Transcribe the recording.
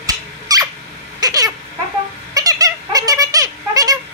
Papa.